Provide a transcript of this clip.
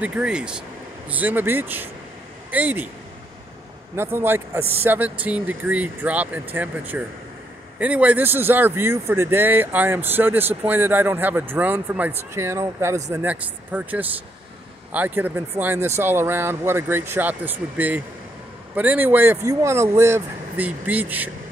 Degrees. Zuma Beach, 80. Nothing like a 17-degree drop in temperature. Anyway, this is our view for today. I am so disappointed I don't have a drone for my channel. That is the next purchase. I could have been flying this all around. What a great shot this would be. But anyway, if you want to live the beach